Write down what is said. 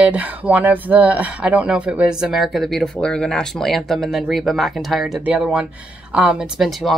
One of the, I don't know if it was America the Beautiful or the National Anthem, and then Reba McEntire did the other one. It's been too long.